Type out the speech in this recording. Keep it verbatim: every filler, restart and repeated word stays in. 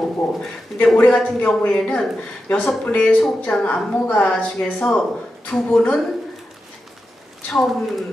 보고, 근데 올해 같은 경우에는 여섯 분의 소극장 안무가 중에서 두 분은 처음.